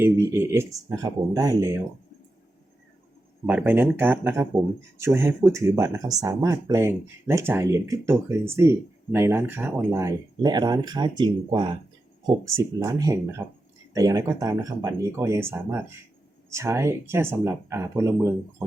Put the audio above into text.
AVAX นะครับผมได้แล้ว บัตร Binance Card นะครับผมช่วยให้ผู้ถือบัตรนะครับสามารถแปลงและจ่ายเหรียญคริปโตเคอเรนซีในร้านค้าออนไลน์ และร้านค้าจริงกว่า 60 ล้านแห่งนะครับ แต่อย่างไรก็ตามนะครับบัตรนี้ก็ยังสามารถ ใช้แค่สำหรับพลเมืองของ